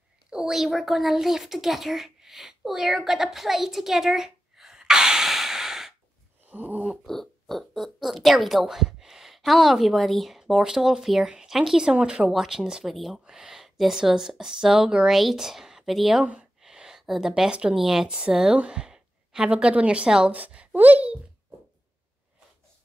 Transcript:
We were gonna live together. We were gonna play together. There we go. Hello everybody, Boris the Wolf here. Thank you so much for watching this video. This was so great video. The best one yet, so have a good one yourselves. Whee!